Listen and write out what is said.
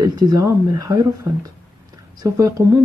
التزام من هايروفانت. سوف يقومون.